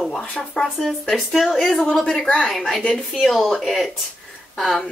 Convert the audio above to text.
Wash off process. There still is a little bit of grime. I did feel it.